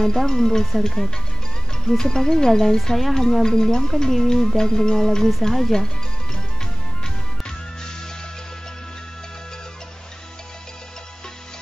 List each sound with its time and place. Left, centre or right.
0.0 s speech: centre
1.9 s music: centre
5.4 s speech: centre